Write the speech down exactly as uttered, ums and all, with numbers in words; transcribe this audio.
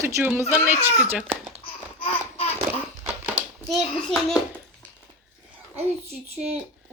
Kutucuğumuzda ne çıkacak? Ne bu senin? Anne sütü.